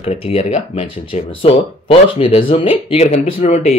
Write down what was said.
ఇక్కడ క్లియర్గా మెన్షన్ చేయబడింది. సో ఫస్ట్ మీ రెజ్యూమ్ని ఇక్కడ కనిపిస్తున్నటువంటి